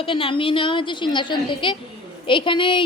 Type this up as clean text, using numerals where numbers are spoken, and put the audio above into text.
ওকে নামিয়ে নেওয়া হয়েছে সিংহাসন থেকে। এখানে।